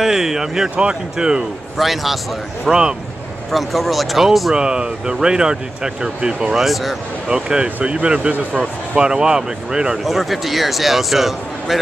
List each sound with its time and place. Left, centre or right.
0.0 s speech: centre
1.8 s a man's voice: centre
4.6 s speech: centre
6.5 s a man's voice: centre
7.2 s speech: centre
8.9 s speech: centre
10.0 s a man's voice: centre